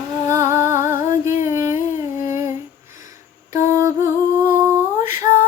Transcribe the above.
লাগে, তবু।